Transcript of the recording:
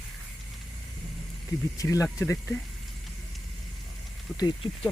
কি বিচ্ছিরি লাগছে দেখতে। ও তো চুপচাপ।